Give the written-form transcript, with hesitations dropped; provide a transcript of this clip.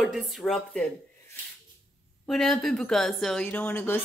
Disrupted. What happened, Picasso? You don't want to go